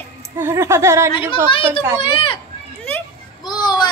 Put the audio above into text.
राधा रानी को पॉपकॉर्न खा रही है। वो।